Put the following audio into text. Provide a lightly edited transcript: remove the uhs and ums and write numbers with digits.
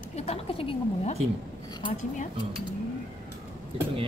이거 까맣게 생긴 건 뭐야? 김. 아, 김이야? 어. 일종의.